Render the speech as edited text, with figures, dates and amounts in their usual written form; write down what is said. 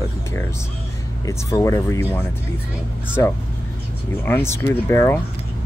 But who cares? It's for whatever you want it to be for. So you unscrew the barrel.